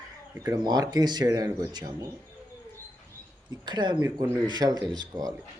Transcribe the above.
ఇక్కడ మార్కింగ్స్ చేయడానికి వచ్చాము. ఇక్కడ మీరు కొన్ని విషయాలు తెలుసుకోవాలి.